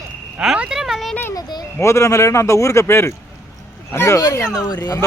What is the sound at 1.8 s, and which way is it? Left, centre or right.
A man's voice, left.